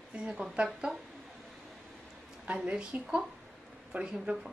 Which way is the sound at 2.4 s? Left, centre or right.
Centre.